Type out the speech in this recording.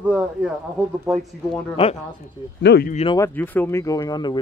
I'll hold the bikes. You go under and I'll pass them to you. No, you know what? You film me going under with.